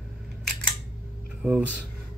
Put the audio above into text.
Pose.